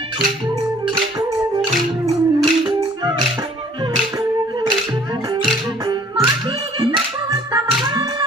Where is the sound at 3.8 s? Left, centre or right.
Centre.